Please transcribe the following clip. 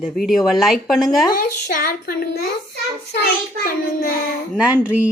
இந்த வீடியோவை லைக் பண்ணுங்க, ஷேர் பண்ணுங்க, சப்ஸ்கிரைப் பண்ணுங்க. நன்றி.